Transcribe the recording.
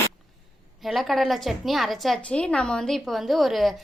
நிலக்கடலை சட்னி அரைச்சாச்சு. நம்ம வந்து இப்போ வந்து ஒரு